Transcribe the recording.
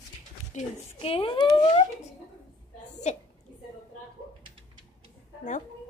Biscuit. Sit. No.